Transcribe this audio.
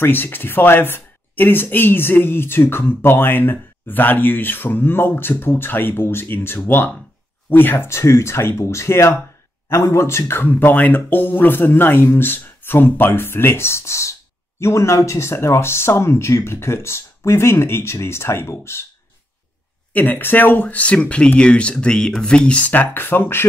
365, it is easy to combine values from multiple tables into one. We have two tables here, and we want to combine all of the names from both lists. You will notice that there are some duplicates within each of these tables. In Excel, simply use the VStack function.